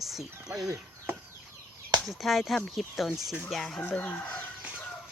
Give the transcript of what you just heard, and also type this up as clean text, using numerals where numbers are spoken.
ฉีด สิถ่ายทำคลิปตอนฉีดยาให้เบิ่ง